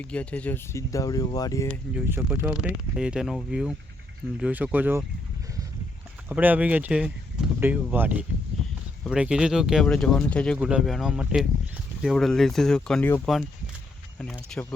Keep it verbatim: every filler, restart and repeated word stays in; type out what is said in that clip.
ગયા છે જો સીધા આપણી વાડીએ, જોઈ શકો છો આપણે એ તેનો વ્યૂ જોઈ શકો છો. આપણે આવી ગયા છે આપણી વાડીએ. આપણે કીધું હતું કે આપણે જવાનું છે જે ગુલાબ વેણવા માટે, તે આપણે લીધું છે કંડીઓ પણ અને આ છે આપણું.